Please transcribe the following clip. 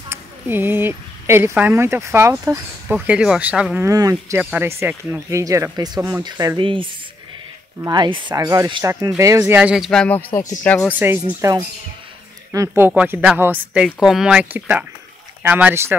E ele faz muita falta, porque ele gostava muito de aparecer aqui no vídeo, era uma pessoa muito feliz. Mas agora está com Deus e a gente vai mostrar aqui pra vocês, então, um pouco aqui da roça dele, como é que tá. A Maristela.